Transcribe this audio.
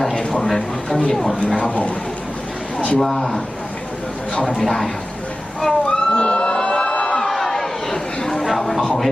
แต่เหตุผลนั้นก็มีเหตุผลหนึ่งนะครับผม ที่ว่า เข้ากันไม่ได้ครับ เอาของเล่น